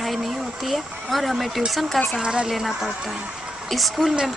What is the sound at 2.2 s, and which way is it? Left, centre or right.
Speech, centre.